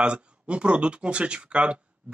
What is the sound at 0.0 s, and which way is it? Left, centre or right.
Speech, right.